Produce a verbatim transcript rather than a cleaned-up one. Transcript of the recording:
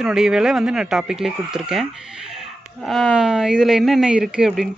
இதனுடைய விலை வந்து நான் டாப்பிக்லேயே கொடுத்துருக்கேன். இதில் என்னென்ன இருக்குது அப்படின்னு.